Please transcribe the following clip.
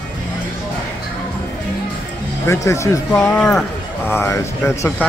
Vintage Bar. I spent some time.